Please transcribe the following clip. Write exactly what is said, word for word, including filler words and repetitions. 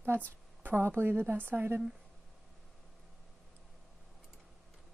That's probably the best item.